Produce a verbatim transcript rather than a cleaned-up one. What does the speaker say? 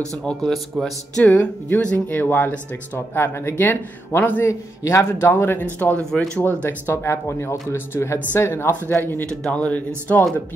On Oculus Quest two using a wireless desktop app. And again, one of the you have to download and install the virtual desktop app on your Oculus two headset, and after that you need to download and install the